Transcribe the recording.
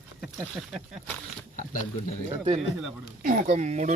ఒక 3.